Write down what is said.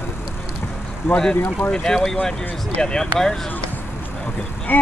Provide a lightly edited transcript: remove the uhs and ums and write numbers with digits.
You want to do the umpires? And now what you want to do is, yeah, the umpires. Okay.